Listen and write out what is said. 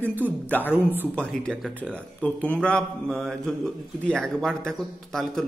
কিন্তু দারুণ সুপারহিট একটা ট্রেলার। তো তোমরা যদি একবার দেখো তাহলে তো।